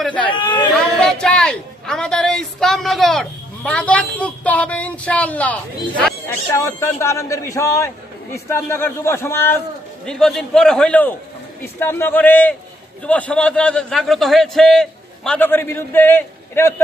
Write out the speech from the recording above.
দেয়। আমরা চাই আমাদের এই ইসলামনগর মাদক মুক্ত হবে ইনশাআল্লাহ। একটা অত্যন্ত আনন্দের বিষয়, ইসলামনগর যুব সমাজ দীর্ঘদিন পরে হইলেও ইসলামনগরে যুব সমাজ জাগ্রত হয়েছে মাদকের বিরুদ্ধে। এটা।